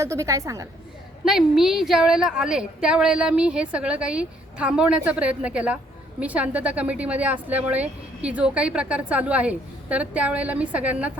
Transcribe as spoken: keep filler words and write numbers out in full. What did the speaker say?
तुम्ही काय सांगाल? नाही, मी ज्या वेळेला आले त्यावेळेला मी हे सगळं काही थांबवण्याचा प्रयत्न केला. मी शांतता कमिटीमध्ये असल्यामुळे की जो काही प्रकार चालू आहे, तर त्यावेळेला मी सगळ्यांना.